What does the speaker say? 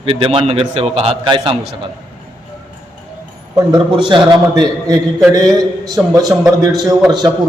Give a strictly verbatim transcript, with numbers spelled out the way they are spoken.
विद्यमान नगरसेवक आहात, काय सांगू शकाल? पंढरपूर शहरामध्ये एकीकडे शंभर शंभर दीडशे वर्षापूर्वी.